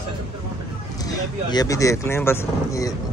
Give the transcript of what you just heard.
ये भी देख लें बस ये।